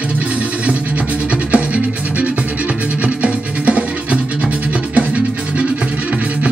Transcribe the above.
(no speech)